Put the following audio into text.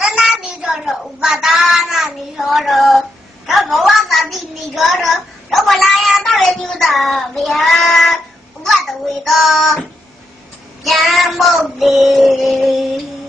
တဏှာနိရောဓ ဥပါဒါနနိရောဓ ဘဝသတိနိရောဓ ဒုက္ခလာယသဗ္ဗညုတဗျာ ဥပတဝေတော ယံမုတ်တိ။